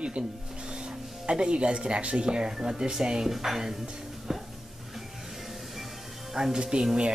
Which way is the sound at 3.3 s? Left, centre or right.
Centre.